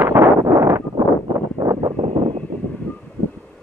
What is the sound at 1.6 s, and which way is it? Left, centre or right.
Wind noise, right.